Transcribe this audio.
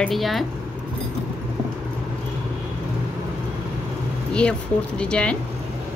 Design, ये है fourth design.